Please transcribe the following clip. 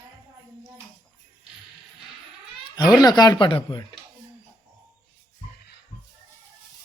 आवर ना, काढ पटापट.